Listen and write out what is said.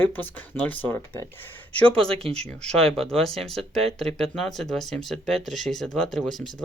Випуск 0,45. Що по закінченню? Шайба 2,75, 3,15, 2,75, 3,62, 3,82.